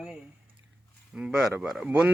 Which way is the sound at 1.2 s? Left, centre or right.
Centre.